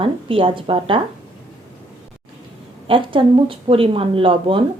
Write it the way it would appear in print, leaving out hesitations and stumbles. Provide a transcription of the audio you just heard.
পেঁয়াজ বাটা, 1 চামচ পরিমাণ লবণ।